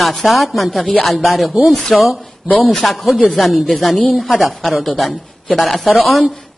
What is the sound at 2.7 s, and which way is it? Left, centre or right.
Speech, centre.